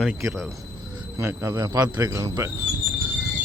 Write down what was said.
நிற்கிறது. எனக்கு அதை பார்த்துருக்கிறேன் இப்போ.